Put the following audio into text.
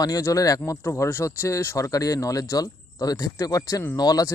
পানীয় জলের একমাত্র ভরসা হচ্ছে সরকারি এই নলের জল। তবে দেখতে পাচ্ছেন নল আছে।